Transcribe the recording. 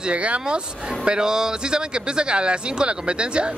Llegamos, pero ¿sí saben que empieza a las 5 la competencia?